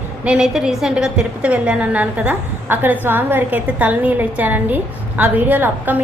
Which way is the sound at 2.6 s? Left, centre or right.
Right.